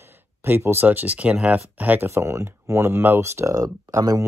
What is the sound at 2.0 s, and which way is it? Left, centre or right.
Speech, right.